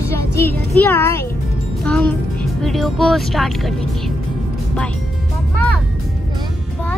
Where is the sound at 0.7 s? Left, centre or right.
Centre.